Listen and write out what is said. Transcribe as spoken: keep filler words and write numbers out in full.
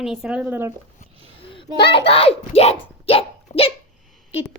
Neyse. Bye bye. Git git git. Git.